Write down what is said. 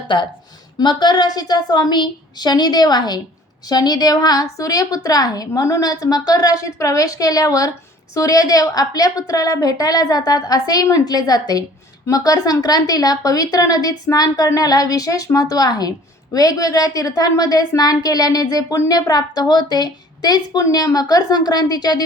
मकर राशीचा स्वामी शनिदेव आहे. शनिदेव हा सूर्यपुत्र आहे. म्हणूनच मकर राशीत प्रवेश केल्यावर सूर्यदेव आपल्या पुत्राला भेटायला जातात असेही म्हटले जाते. मकर संक्रांतीला पवित्र नदीत स्नान करण्याला विशेष महत्त्व आहे. वेगवेगळ्या तीर्थांमध्ये स्नान केल्याने जे पुण्य प्राप्त होते तेच पुण्य मकर संक्रांतीच्या.